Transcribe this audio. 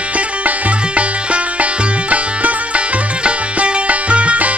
(no speech)